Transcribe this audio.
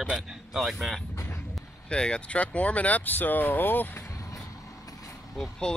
But I like math. Okay, I got the truck warming up, so we'll pull